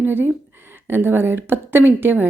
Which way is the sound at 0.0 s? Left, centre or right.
Right.